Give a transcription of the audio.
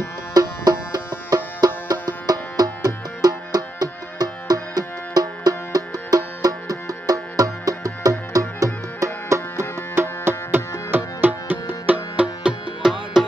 (no speech)